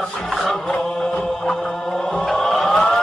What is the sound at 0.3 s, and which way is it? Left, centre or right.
Music, centre.